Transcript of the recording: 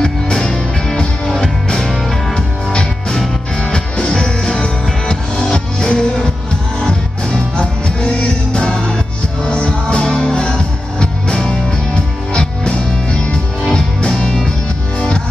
Caroline, Caroline, I've been playing my shows all night.